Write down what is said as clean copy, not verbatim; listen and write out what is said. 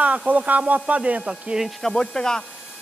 Colocar a moto pra dentro. Aqui a gente acabou de pegar.